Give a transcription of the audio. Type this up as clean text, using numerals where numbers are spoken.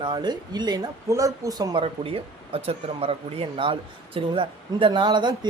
நாள், இல்லைன்னா புனர்பூசம் வரக்கூடிய நட்சத்திரம் வரக்கூடிய நாள். சரிங்களா? இந்த நாளை தான்.